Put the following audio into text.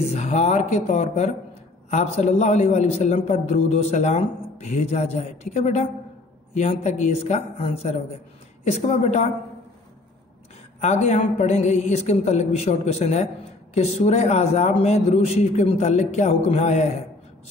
इजहार के तौर पर आप सल्लल्लाहु अलैहि वसल्लम पर दुरूद व सलाम भेजा जाए। ठीक है बेटा, यहाँ तक ये इसका आंसर हो गया। इसके बाद बेटा आगे हम पढ़ेंगे, इसके मुतल्लिक भी शॉर्ट क्वेश्चन है कि सूरह अहज़ाब में दुरूद शरीफ के मुतल्लिक क्या हुक्म आया है।